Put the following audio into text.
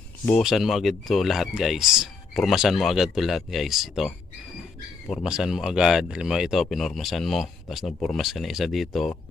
Buhusan mo agad to lahat guys. Purmasan mo agad to lahat guys. Ito. Purmasan mo agad. Halimbawa ito, pinurmasan mo. Tapos nagpurmas ka na isa dito.